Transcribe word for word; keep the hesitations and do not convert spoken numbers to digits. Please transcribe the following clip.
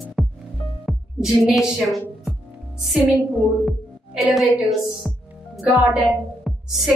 Gymnasium, swimming pool, elevators, garden.